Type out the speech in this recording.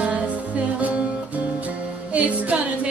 Myself. It's gonna take.